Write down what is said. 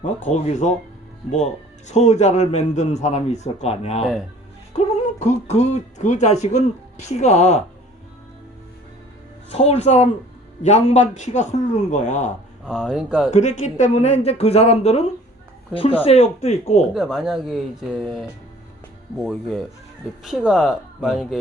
거기서 뭐 서자를 만든 사람이 있을 거 아니야. 네. 그러면 그 자식은 피가 서울 사람 양반 피가 흐르는 거야. 아, 그러니까 그랬기 때문에 이제 그 사람들은 그러니까 출세욕도 있고. 근데 만약에 이제 뭐 이게 이제 피가 만약에.